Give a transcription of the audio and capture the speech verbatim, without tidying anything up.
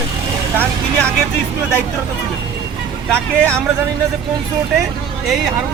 তার তিনি আগের যে স্কুলে দায়িত্বরত ছিলেন, তাকে আমরা জানি না যে কোন স্রোতে এই হারুন।